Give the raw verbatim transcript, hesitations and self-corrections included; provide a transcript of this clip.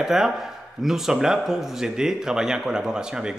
Nous sommes là pour vous aider, travailler en collaboration avec